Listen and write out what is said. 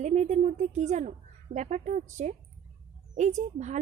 মেয়েদের মধ্যে কী জানো ব্যাপারটা হচ্ছে, এই যে ভালো।